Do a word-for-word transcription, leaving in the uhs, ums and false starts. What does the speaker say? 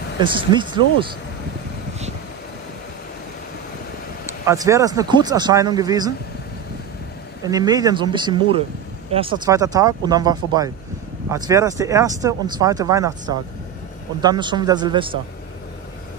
Es ist nichts los. Als wäre das eine Kurzerscheinung gewesen. In den Medien so ein bisschen Mode. Erster, zweiter Tag und dann war vorbei. Als wäre das der erste und zweite Weihnachtstag. Und dann ist schon wieder Silvester.